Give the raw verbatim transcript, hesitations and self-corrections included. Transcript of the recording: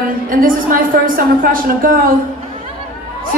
And this is my first summer crush on a girl.